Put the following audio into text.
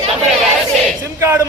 Sim card.